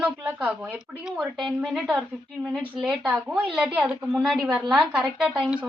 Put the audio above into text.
ஓ clock ஆகும். எப்படியும் ஒரு 10 minute or 15 minutes late ஆகும். இல்லாட்டி அதுக்கு முன்னாடி வரலாம். கரெக்டாக டைம்.